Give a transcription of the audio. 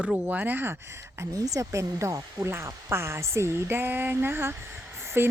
รั้วนะคะ อันนี้จะเป็นดอกกุหลาบป่าสีแดงนะคะฟิน